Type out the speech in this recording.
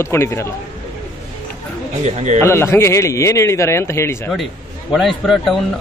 ಓದ್ಕೊಂಡಿದ್ದೀರಲ್ಲ. ಹಂಗೆ. ಅಲ್ಲಲ್ಲ, ಹಂಗೆ ಹೇಳಿ, ಏನು ಹೇಳಿದ್ದಾರೆ ಅಂತ ಹೇಳಿ ಸರ್. ನೋಡಿ, ಒಳೇಶ್ಪುರ ಟೌನ್.